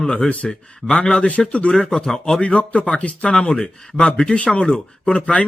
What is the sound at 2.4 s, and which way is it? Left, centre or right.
A man's voice, left.